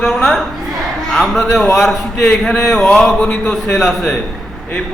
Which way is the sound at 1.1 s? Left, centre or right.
Centre.